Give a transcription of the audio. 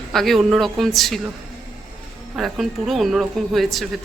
আগে অন্যরকম ছিল আর এখন পুরো অন্যরকম হয়েছে।